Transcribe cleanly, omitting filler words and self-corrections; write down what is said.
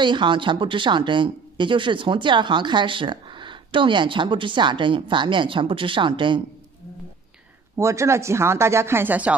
这一行全部织上针，也就是从第二行开始，正面全部织下针，反面全部织上针。我织了几行，大家看一下效。